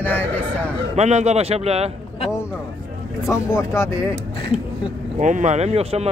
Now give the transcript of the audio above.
Nə desən? Mənlə dalaşa bilər. Olma. Sən boşdadır. O mənim yoxsa mən?